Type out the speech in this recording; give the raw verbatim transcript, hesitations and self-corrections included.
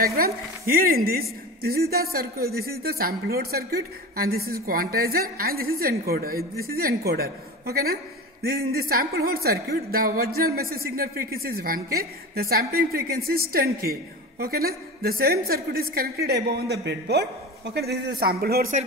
Diagram. Here in this, this is the circuit, this is the sample hold circuit, and this is quantizer, and this is encoder. This is encoder. Okay, now this in the sample hold circuit, the original message signal frequency is one K, the sampling frequency is ten K. Okay, now the same circuit is connected above on the breadboard. Okay, this is the sample hold circuit.